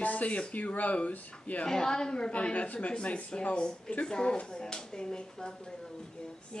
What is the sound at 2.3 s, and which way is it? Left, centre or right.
Speech, left.